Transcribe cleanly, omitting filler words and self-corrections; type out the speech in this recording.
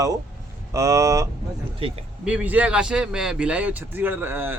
हूँ. ठीक है. मैं विजय आगाशे, मैं भिलाई छत्तीसगढ़.